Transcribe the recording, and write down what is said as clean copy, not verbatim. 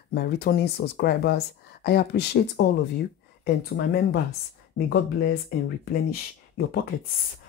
My returning subscribers, I appreciate all of you. And to my members, may God bless and replenish your pockets.